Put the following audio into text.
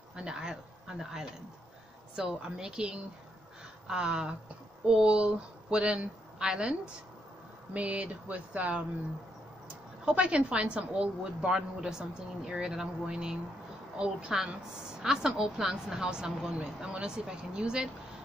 On the island. So I'm making old wooden island made with hope I can find some old wood, barnwood or something in the area that I'm going in. Old planks. I have some old planks in the house I'm going with. I'm gonna see if I can use it.